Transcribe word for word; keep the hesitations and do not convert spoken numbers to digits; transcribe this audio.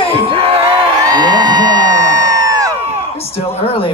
Yeah. It's still early.